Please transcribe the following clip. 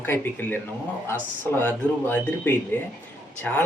వంకాయ పికిల్ తిన్నాము. అస్సలు అదిరిపోయింది చాలా.